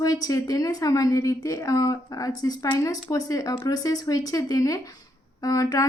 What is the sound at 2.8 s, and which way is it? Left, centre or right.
A woman's voice, left.